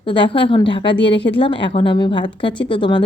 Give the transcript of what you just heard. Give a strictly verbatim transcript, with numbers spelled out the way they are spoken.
তো দেখো এখন ঢাকা দিয়ে রেখে দিলাম, এখন আমি ভাত খাচ্ছি। তো তোমাদের।